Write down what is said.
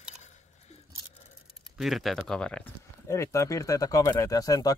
Pirteitä kavereita. Erittäin pirteitä kavereita ja sen takia.